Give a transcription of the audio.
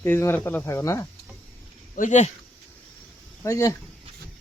তেজ মারা তলা থাকো না। ওই যে, ওই যে।